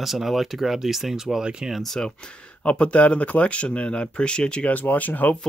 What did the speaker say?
And I like to grab these things while I can. So I'll put that in the collection, and I appreciate you guys watching. Hopefully.